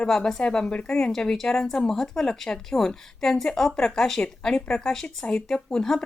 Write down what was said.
बाबासाहेब आंबेडकर यांच्या विचारांचं महत्त्व लक्षात घेऊन त्यांचे अप्रकाशित आणि प्रकाशित साहित्य पुन्हा.